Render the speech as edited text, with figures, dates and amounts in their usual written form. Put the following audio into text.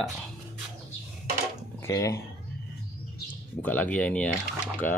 Oke, buka lagi ya ini ya, buka.